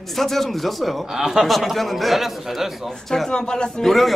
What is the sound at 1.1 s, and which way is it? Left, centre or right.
Speech, centre.